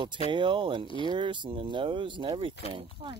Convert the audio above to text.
Tail and ears and the nose and everything.